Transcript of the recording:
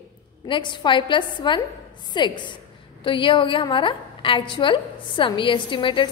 Next 5 plus 1 6। तो ये हो गया हमारा एक्चुअल सम, ये एस्टिमेटेड।